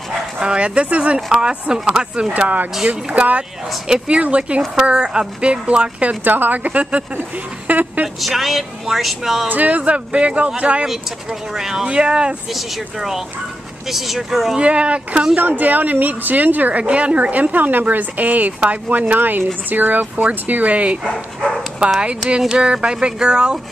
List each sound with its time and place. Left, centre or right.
0.4 s speech: right
2.3 s a woman's voice: right; by 4.2 s centre
4.2 s speech: right
6.2 s a woman's voice: right
8.2 s speech: centre
9.5 s speech: right
10.9 s speech: centre
12.5 s speech: centre
14.6 s speech: right
15.3 s a woman's voice: right
21.1 s dog: centre
22.6 s speech: right